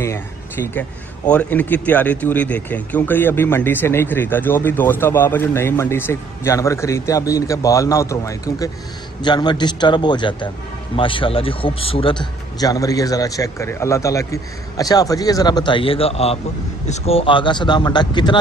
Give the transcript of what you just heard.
हैं, ठीक है। और इनकी तैयारी त्यूरी देखें, क्योंकि ये अभी मंडी से नहीं ख़रीदा। जो भी दोस्त अब आप जो नई मंडी से जानवर ख़रीदते हैं, अभी इनके बाल ना उतरवाएं, क्योंकि जानवर डिस्टर्ब हो जाता है। माशाल्लाह जी, खूबसूरत जानवर, ये ज़रा चेक करें अल्लाह ताला की। अच्छा हाफिज़ जी, ये ज़रा बताइएगा आप इसको आगा सदा मंडा कितना।